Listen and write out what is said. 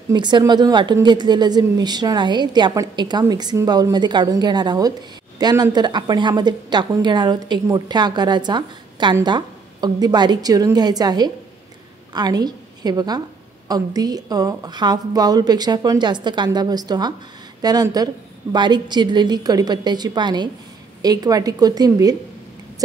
मिक्सरमधून वाटून घेतलेलं जे मिश्रण आहे ते आपण एका मिक्सिंग बाउलमध्ये काढून घेणार आहोत. त्यानंतर आपण ह्यामध्ये टाकून घेणार आहोत एक मोठ्या आकाराचा कांदा, अगदी बारीक चिरून घ्यायचा आहे. आणि हे बघा, अगदी हाफ बाउलपेक्षा पण जास्त कांदा बसतो हा. त्यानंतर बारीक चिरलेली कढीपत्त्याची पाने, एक वाटी कोथिंबीर.